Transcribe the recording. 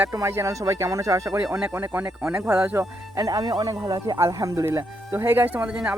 Back to my channel. সবাই কেমন আছো? আশা করি অনেক অনেক অনেক অনেক ভালো আছো। অ্যান্ড আমি অনেক ভালো আছি আলহামদুলিল্লাহ। তো হে গাইস, তোমাদের জন্য।